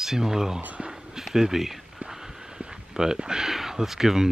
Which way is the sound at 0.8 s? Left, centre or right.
Centre.